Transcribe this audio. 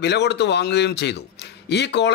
വില കൊടുത്ത് വാങ്ങുകയും ചെയ്തു. ഈ.